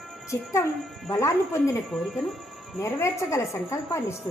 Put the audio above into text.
చిత్తం బలాన్ని పొందిన కోరికను నెరవేర్చగల సంకల్పాన్ని ఇస్తుంది.